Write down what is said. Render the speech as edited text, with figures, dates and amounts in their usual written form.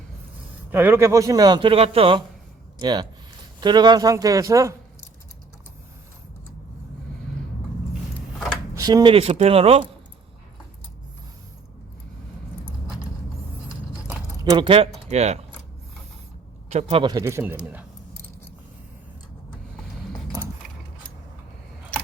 자, 이렇게 보시면 들어갔죠? 예. 들어간 상태에서 10mm 스패너로 이렇게, 예, 접합을 해주시면 됩니다.